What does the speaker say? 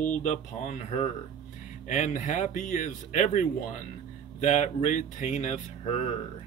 Upon her, and happy is everyone that retaineth her.